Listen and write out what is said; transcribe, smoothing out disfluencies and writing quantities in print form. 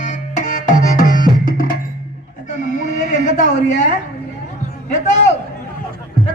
அந்த 3 பேர் எங்கத்தான் வரிய? ஏத்தோ.